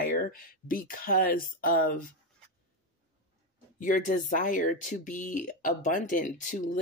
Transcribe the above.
Because of your desire to be abundant, to